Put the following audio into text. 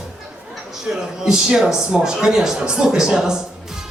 Ще раз. І ще раз зможеш, конечно. Слухай. Ще раз.